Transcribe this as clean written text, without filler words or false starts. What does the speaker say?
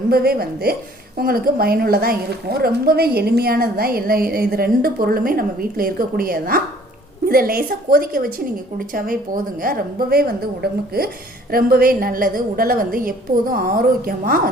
ரொம்பவே வந்து உங்களுக்கு பயனுள்ளதாக இருக்கும். ரொம்பவே எளிமையானது தான். எல்லாம் இது ரெண்டு பொருளுமே நம்ம வீட்டில் இருக்கக்கூடியதான். இதை லேசாக கொதிக்க வச்சு நீங்கள் குடித்தாவே போதுங்க. ரொம்பவே வந்து உடம்புக்கு ரொம்பவே நல்லது. உடலை வந்து எப்போதும் ஆரோக்கியமாக.